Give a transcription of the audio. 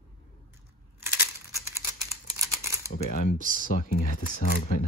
Okay, I'm sucking at the sound right now.